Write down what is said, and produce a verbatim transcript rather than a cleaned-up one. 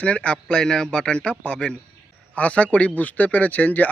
Apply বাটনটা পাবেন। আশা করি বুঝতে পেরেছেন যে।